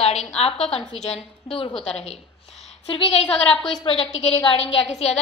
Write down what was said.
Regarding आपका confusion दूर होता रहे। फिर भी गाइस अगर आपको इस प्रोजेक्ट के रिगार्डिंग या किसी अदर